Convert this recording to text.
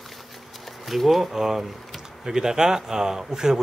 그리고 여기다가 우표를.